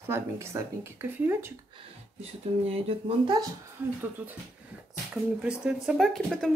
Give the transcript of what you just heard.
Слабенький-слабенький кофеечек. Здесь вот у меня идет монтаж. Тут вот ко мне пристают собаки, потому